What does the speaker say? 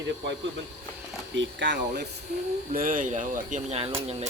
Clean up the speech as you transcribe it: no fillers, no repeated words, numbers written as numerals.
เดี๋ยวปล่อยปุ๊บมัน ปีกก้างออกเลยฟูบเลยแล้วก็เตรียมยานลงยังไง